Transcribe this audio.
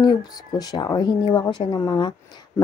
Cubes ko siya or hiniwa ko siya ng mga